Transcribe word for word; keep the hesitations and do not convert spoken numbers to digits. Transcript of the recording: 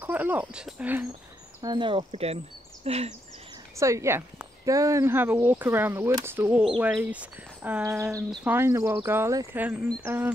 Quite a lot. And they're off again. So yeah, go and have a walk around the woods, the waterways, and find the wild garlic, and um,